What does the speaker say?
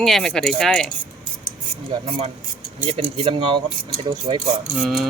ไงไม่ค่อยได้ใช้ หยอดน้ำมัน อันนี้เป็นสีลำเงาครับ มันจะดูสวยกว่า อืม